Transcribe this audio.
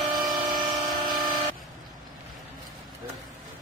(no speech)